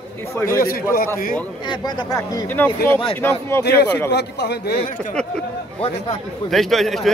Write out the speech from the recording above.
E foi vendido esses dois aqui. É, bota pra aqui. E não fumou o que agora, galera? Aqui pra vender. Bota pra aqui. Tem dois.